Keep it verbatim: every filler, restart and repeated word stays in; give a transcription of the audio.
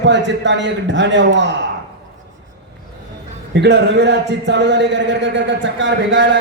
चित्त आणि एक ढाण्या वाघ. इकडं रविराजची चालू झाली, गर गर गर गर चक्कार भेगायला.